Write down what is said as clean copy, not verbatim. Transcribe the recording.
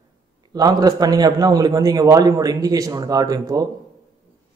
Long press பண்ணிங்க அப்படின்னா உங்களுக்கு வந்து இங்கே வால்யூமோட இண்டிகேஷன் ஒன்று காட்டும். இப்போது.